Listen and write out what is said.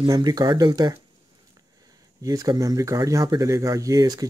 Memory card डलता है, ये इसका मेमोरी कार्ड यहाँ पे डलेगा। ये इसकी।